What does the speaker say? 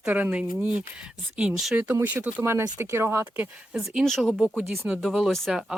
Сторони, ні з іншої, тому що тут у мене ось такі рогатки. З іншого боку, дійсно довелося.